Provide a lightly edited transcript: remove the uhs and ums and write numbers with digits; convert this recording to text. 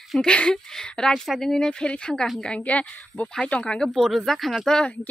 Hwnkhe right side wngwi nai pherwi thangkha hwnkha hwnkhe bo phai tongkha hwnkhe bo rwjak khana to.